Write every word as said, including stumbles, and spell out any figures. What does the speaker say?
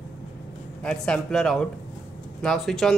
at sampler out. Now switch on.